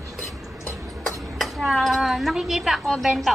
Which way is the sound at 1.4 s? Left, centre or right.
Centre.